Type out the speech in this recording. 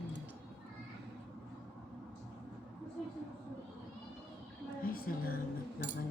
Ay, salamat naman.